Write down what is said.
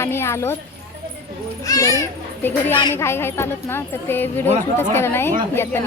आम्ही आलो घरी. ते घरी आम्ही घाई घाईत आलोत ना, तर ते व्हिडिओ शूटच केला नाही येताना.